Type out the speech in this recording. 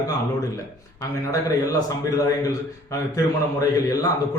Allowed இல்லை. அங்கே நடக்கிற எல்லா சம்பிரதாயங்கள், திருமண முறைகள் எல்லாம் அந்த